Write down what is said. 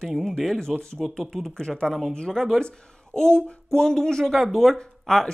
Tem um deles, outro esgotou tudo porque já está na mão dos jogadores, ou quando um jogador